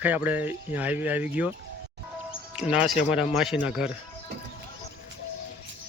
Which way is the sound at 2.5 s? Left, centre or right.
Centre.